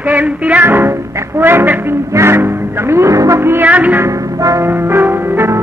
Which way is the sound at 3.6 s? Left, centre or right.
Right.